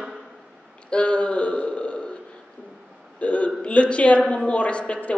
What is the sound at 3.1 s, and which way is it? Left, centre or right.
A man's voice, left.